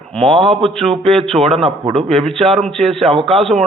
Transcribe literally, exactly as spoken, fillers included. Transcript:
మోహపు చూపే చూడనప్పుడు వ్యభిచారం చేసే అవకాశం.